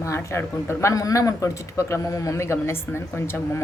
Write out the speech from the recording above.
మాట్లాడుకుంటారు. మనం ఉన్నామనుకోండి చుట్టుపక్కల, మా మమ్మీ గమనిస్తుందని కొంచెం.